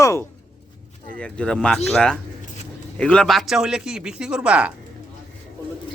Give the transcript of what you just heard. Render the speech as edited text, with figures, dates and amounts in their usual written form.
এই যে একজোড়া মাকড়া, এগুলা বাচ্চা হইলে কি বিক্রি করবা?